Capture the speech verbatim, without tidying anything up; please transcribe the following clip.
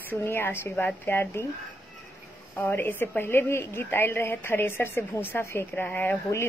सुनिए, आशीर्वाद प्यार दी। और इससे पहले भी गीत आयल रहे, थ्रेसर से भूसा फेंक रहा है, होली।